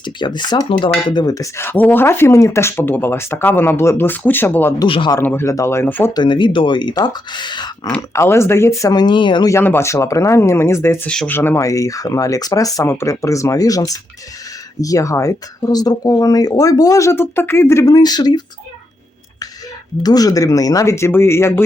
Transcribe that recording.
250, ну давайте дивитись. В голографії мені теж подобалась. Така вона блискуча була, дуже гарно виглядала і на фото, і на відео, і так. Але, здається, мені, ну я не бачила, принаймні, мені здається, що вже немає їх на AliExpress, саме Prisma Visions. Є гайд роздрукований. Ой Боже, тут такий дрібний шрифт. Дуже дрібний. Навіть якби.